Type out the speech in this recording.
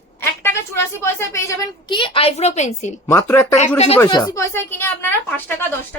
1 টাকা 84 পয়সায় পেয়ে যাবেন কি আইব্রো পেন্সিল। মাত্র 1 টাকা 84 পয়সা। 84 পয়সায় কিনে আপনারা 5 টাকা 10।